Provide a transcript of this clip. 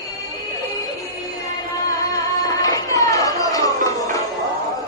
(no speech)